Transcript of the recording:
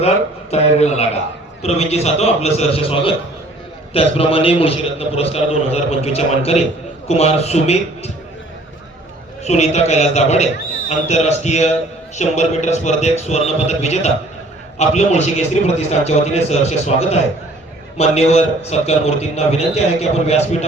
तयारीला लागा. प्रवीणजी सातव, आपलं सहर्ष स्वागत. त्याचप्रमाणे मुळशीरत्न पुरस्कार 2025च्या मानकरी कुमार सुमित सुनीता कैलास दाभाडे, आंतरराष्ट्रीय 100 मीटर स्पर्धेत सुवर्णपदक विजेता, आपलं मुळशी केसरी प्रतिष्ठानच्या वतीने सहर्ष स्वागत आहे. मान्यवर सत्कार मूर्तींना विनंती आहे की आपण व्यासपीठा.